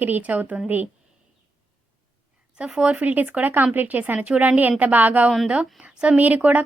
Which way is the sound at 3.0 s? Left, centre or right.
Right.